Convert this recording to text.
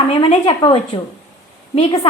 సమయమనే చెప్పవచ్చు. మీకు.